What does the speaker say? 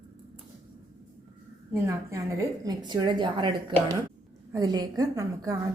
ഇനി ഞാനൊരു മിക്സിയുടെ ജാർ എടുക്കുകയാണ്. അതിലേക്ക് നമുക്ക്